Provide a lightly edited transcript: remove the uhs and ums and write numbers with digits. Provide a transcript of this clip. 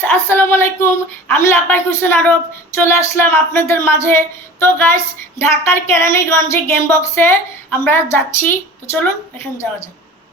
আসসালামু আলাইকুম, আমি লাব্বাইক হোসেন আরব চলে আসলাম আপনাদের মাঝে। তো গাইস, ঢাকার কেরানীগঞ্জে গেম বক্সে আমরা যাচ্ছি। তো চলুন এখানে যাওয়া যাক।